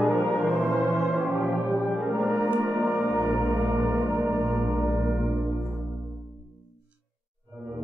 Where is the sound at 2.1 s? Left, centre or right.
Centre.